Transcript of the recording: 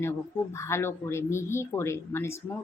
নেব খুব ভালো করে, মিহি করে, মানে স্মুথ।